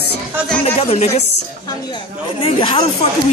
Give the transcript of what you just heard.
Come together, niggas. Nigga, how the fuck are we?